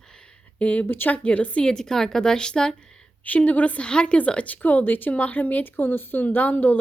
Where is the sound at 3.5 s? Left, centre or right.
Left.